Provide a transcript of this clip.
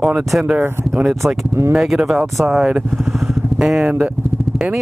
On a tender when it's like negative outside, and any